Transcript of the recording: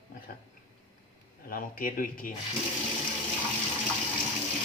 นะครับ เราลอง test ดูอีกทีนะ